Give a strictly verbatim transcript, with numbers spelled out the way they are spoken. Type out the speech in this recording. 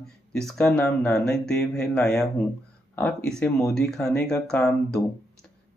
जिसका नाम नानक देव है, लाया हूँ। आप इसे मोदी खाने का काम दो।